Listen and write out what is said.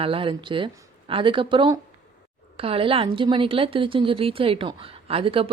நல்லா இருந்துச்சு. அதுக்கப்புறம் காலையில் 5 மணிக்கெல்லாம் திருச்செந்தூர் ரீச் ஆகிட்டோம். அதுக்கப்புறம்.